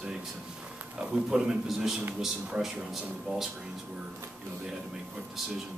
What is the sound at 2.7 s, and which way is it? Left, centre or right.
Speech, centre.